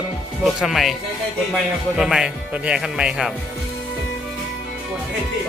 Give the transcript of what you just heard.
รถคันใหม่ รถใหม่ครับ รถใหม่รถแห่คันใหม่ครับ